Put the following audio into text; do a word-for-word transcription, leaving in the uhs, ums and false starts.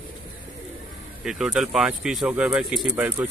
ये टोटल पांच पीस हो गए भाई। किसी भाई को।